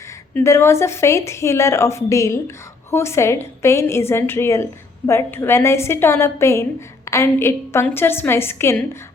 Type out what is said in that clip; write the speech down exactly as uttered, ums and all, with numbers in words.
There was a faith healer of Deal who said pain isn't real, but when I sit on a pain and it punctures my skin.